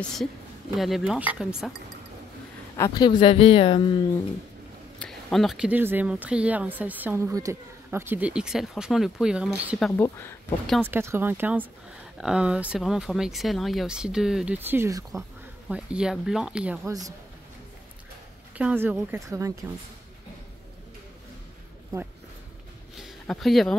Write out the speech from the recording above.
Ici, il y a les blanches comme ça. Après, vous avez en orchidée, je vous avais montré hier, hein, celle-ci en nouveauté. Orchidée XL, franchement, le pot est vraiment super beau. Pour 15,95 €. C'est vraiment format XL. Hein. Il y a aussi deux tiges, je crois. Ouais, il y a blanc et il y a rose. 15,95 €. Ouais. Après, il y a vraiment